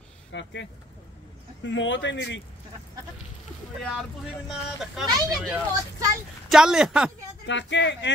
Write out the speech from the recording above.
काके मौत है मेरी। यार तुसी भी ना धक्का नहीं लगी मौत, चल। चल यार। काके।